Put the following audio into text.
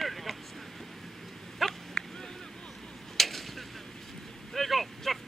There you go. Jeff.